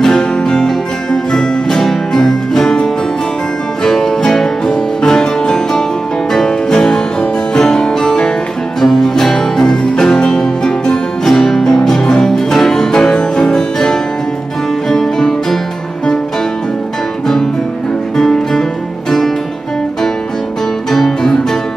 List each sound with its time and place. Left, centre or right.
0.0 s music: centre
18.1 s music: centre
20.9 s music: centre